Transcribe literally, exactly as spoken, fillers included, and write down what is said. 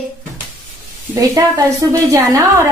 बेटा कल सुबह जाना और।